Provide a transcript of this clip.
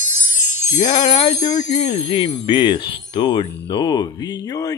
Gerardo desembestou novinho.